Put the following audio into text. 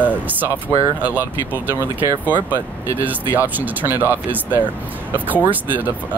software. A lot of people don't really care for it, but it is the option to turn it off is there. Of course, the